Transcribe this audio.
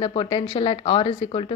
The potential at r is equal to